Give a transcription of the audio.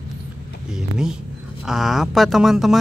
Ini apa teman-teman?